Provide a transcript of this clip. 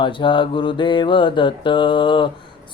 माझ्या गुरुदेव दत्त.